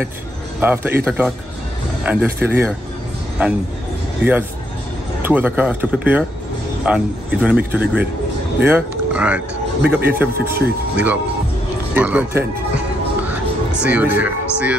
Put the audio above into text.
After 8 o'clock, and they're still here. And he has two other cars to prepare, and he's going to make it to the grid. Yeah? All right. Big up 876 Street. Big up. April 10th. See you there. See you.